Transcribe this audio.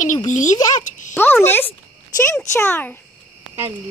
Can you believe that? Bonus Chimchar!